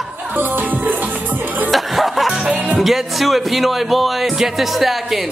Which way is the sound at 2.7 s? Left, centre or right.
Centre.